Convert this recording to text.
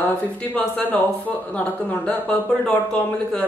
50% of നടക്കുന്നുണ്ട്. purplle.com